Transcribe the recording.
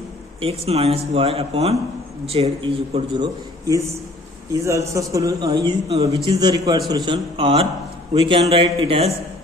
X minus y upon z is equal to 0 is also which is the required solution, or we can write it as.